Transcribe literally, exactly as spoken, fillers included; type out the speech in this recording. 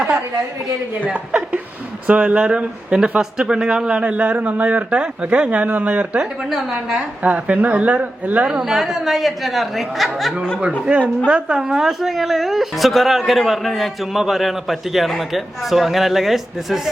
So എല്ലാരും എന്റെ first പെണ്ണ് കാണലാണ്. എല്ലാരും നന്നായി വരട്ടെ. ഓക്കെ, ഞാനും നന്നായി വരട്ടെ. പെണ്ണ് നന്നാണ്ട. ആ, പെണ്ണ് എല്ലാരും എല്ലാരും നന്നായി. നന്നായി. എന്താ തമാശകള്. സോ കുറെ ആൾക്കാർ പറഞ്ഞു ഞാൻ ചുമ്മാ പറയാണ്, പറ്റിക്കാണെന്നൊക്കെ. സോ അങ്ങനല്ല guys, this is.